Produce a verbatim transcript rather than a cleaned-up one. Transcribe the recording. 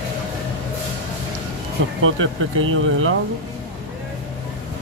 Los potes pequeños de helado.